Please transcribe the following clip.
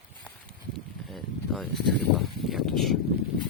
To jest chyba jakiś.